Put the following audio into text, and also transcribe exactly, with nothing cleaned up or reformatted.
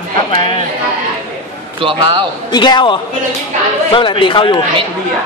ครับมา จัวพาว อีกแล้วเหรอ ไม่เป็นไรตีเข้าอยู่ มิด